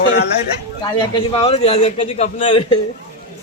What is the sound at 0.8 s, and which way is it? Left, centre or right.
A man's voice, centre.